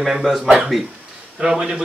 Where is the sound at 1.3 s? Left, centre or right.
Centre.